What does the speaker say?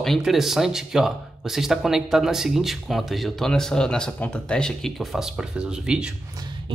É interessante que, ó, você está conectado nas seguintes contas. Eu estou nessa conta teste aqui que eu faço para fazer os vídeos.